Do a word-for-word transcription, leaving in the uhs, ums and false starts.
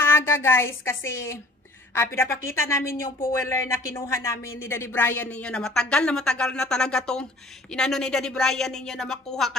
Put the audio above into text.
Maaga guys kasi uh, pinapakita namin yung four-wheeler na kinuha namin ni Daddy Brian ninyo na matagal na matagal na talaga tong inano ni Daddy Brian ninyo na makuha.